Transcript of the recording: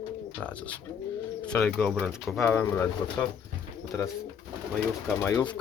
Radzę sobie. Wczoraj go obrączkowałem, ledwo co. Bo teraz majówka, majówka.